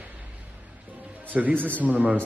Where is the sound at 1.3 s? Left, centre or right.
Right.